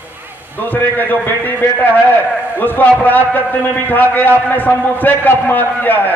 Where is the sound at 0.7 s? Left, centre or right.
Left.